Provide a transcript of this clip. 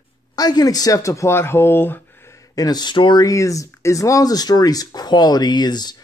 I can accept a plot hole in a story as long as the story's quality is